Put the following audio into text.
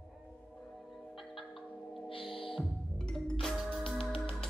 (no speech)